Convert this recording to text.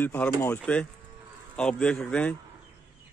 Farm house पे आप देख सकते हैं।